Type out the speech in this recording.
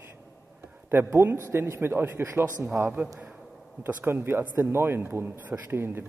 Der Bund, den ich mit euch geschlossen habe, und das können wir als den neuen Bund verstehen, den